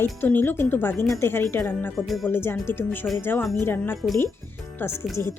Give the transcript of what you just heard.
দায়িত্ব নিল, কিন্তু বাগিনা তেহারিটা রান্না করবে, বলে যে আন্টি তুমি সরে যাও, আমি রান্না করি। তো আজকে যেহেতু